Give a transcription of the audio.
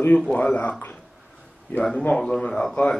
طريقها العقل، يعني معظم العقائد.